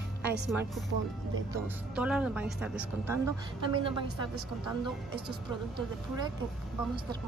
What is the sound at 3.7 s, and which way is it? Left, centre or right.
Speech, centre.